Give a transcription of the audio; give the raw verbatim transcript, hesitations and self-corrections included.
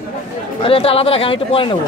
আরে এটা আলাদা রাখেন, আমি একটু পরে নেবো।